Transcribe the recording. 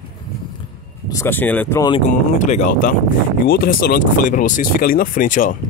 Dos caixinhas eletrônicos, muito legal, tá? E o outro restaurante que eu falei pra vocês fica ali na frente, ó.